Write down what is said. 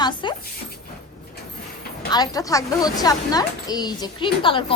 আছে। আরেকটা থাকবে হচ্ছে আপনার এই যে ক্রিম কালার।